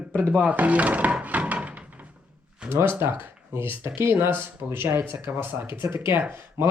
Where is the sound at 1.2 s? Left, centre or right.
Right.